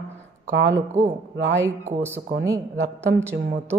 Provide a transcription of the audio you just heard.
కాలుకు రాయి కోసుకుని రక్తం చిమ్ముతూ.